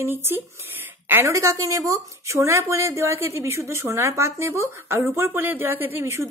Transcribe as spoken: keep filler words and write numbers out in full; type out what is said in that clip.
নিচ্ছি। অ্যানোডে কাকে নেব? সোনার প্রলেপ দেওয়ার ক্ষেত্রে বিশুদ্ধ সোনার পাত নেব, আর রূপোর প্রলেপ দেওয়ার ক্ষেত্রে বিশুদ্ধ।